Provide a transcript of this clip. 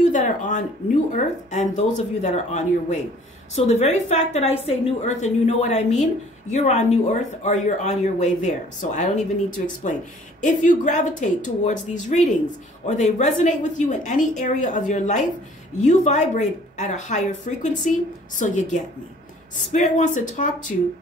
That are on New Earth and those of you that are on your way. So the very fact that I say New Earth and you know what I mean, you're on New Earth or you're on your way there. So I don't even need to explain. If you gravitate towards these readings or they resonate with you in any area of your life, you vibrate at a higher frequency, so you get me. Spirit wants to talk to